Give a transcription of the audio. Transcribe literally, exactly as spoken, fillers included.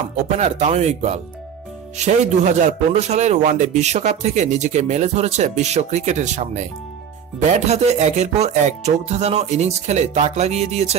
Opener Tamim Iqbal. সেই দু হাজার পনেরো সালের ওয়ানডে বিশ্বকাপ থেকে নিজেকে মেলে ধরেছে বিশ্ব ক্রিকেটের সামনে। ব্যাট হাতে একের পর এক চোখ ধাঁধানো ইনিংস খেলে তাক লাগিয়ে দিয়েছে।